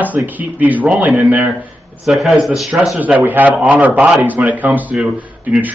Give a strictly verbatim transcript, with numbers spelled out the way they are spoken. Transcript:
Constantly keep these rolling in there. It's because the stressors that we have on our bodies when it comes to the nutrition.